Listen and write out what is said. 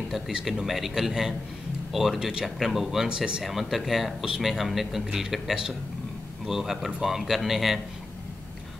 तक इसके न्यूमेरिकल हैं और जो चैप्टर नंबर 1 से 7 तक है उसमें हमने कंक्रीट का टेस्ट वो है परफॉर्म करने हैं।